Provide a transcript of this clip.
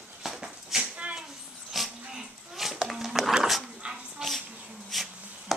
Hi, Mrs. Butler. And I just want to take your name.